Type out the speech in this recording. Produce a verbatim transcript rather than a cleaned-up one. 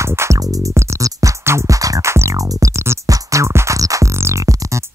(no speech)